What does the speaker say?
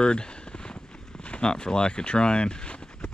Not for lack of trying.